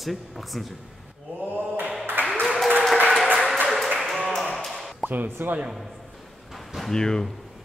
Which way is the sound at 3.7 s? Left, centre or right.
Centre.